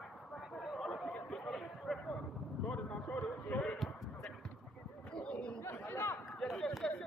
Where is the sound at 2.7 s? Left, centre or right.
Left.